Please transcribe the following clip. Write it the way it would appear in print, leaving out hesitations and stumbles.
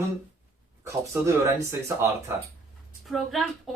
Kapsadığı öğrenci sayısı artar. Program.